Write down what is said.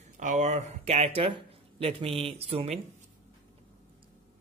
Our character. Let me zoom in.